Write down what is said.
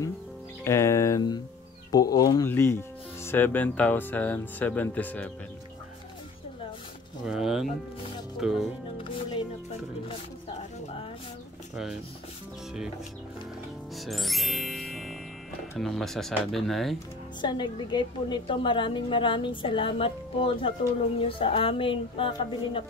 And Puong Lee, 7,077. Salamat. 1, 2, Ng gulay na pantinda po sa araw-araw. 5, 6, 7. Anong masasabi, Nay? Sa nagbigay po nito, maraming maraming salamat po sa tulong niyo sa amin. Makakabili na.